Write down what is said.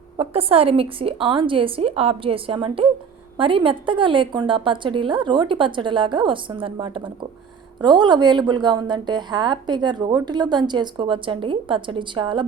ఒక్కసారి mixie on చేసి of చేసామంటే మరీ మెత్తగా లేకుండా పచ్చడిలా రోటి పచ్చడిలాగా వస్తుందన్నమాట. మనకు రోల్ అవైలబుల్గా ఉందంటే హ్యాపీగా రోటిలో దంచేసుకోవచ్చండి. పచ్చడి చాలా.